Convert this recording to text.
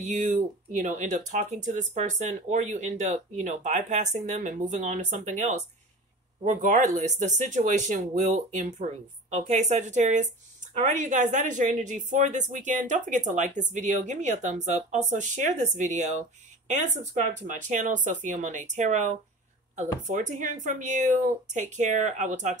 You end up talking to this person, or you end up, you know, bypassing them and moving on to something else. Regardless, the situation will improve. Okay, Sagittarius? Alrighty, you guys, that is your energy for this weekend. Don't forget to like this video. Give me a thumbs up. Also, share this video and subscribe to my channel, Sophia Monet Tarot. I look forward to hearing from you. Take care. I will talk